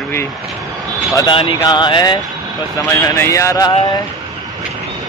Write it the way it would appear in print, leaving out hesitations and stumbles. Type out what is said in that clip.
भी पता नहीं कहाँ है, कुछ समझ में नहीं आ रहा है।